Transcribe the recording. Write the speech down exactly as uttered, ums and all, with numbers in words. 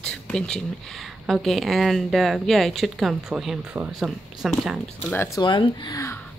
Pinching me. Okay, and uh, yeah, it should come for him for some some time. So that's one.